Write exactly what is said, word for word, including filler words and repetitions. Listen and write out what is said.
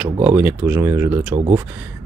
Czołgowy, niektórzy mówią, że do czołgów.